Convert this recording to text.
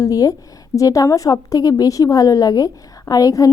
দিয়ে, যেটা আমার সবথেকে বেশি ভালো লাগে। আর এখানে।